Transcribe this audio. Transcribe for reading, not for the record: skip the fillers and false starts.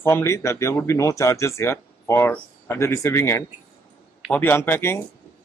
Uniformly that there would be no charges here for at the receiving end. For the unpacking.